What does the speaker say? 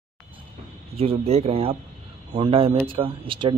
ये जो देख रहे हैं आप होंडा अमेज का स्टेट।